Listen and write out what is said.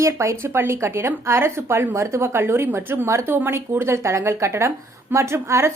பயிற்சி பள்ளி கட்டிடம், அரசு பல் மருத்துவக் கல்லூரி மற்றும் மருத்துவமனை கூடுதல் தளங்கள் கட்டடம் மற்றும் அரசு.